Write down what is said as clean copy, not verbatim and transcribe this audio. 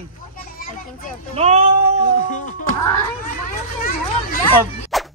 El 15 de octubre. ¡No! Ay, Oh.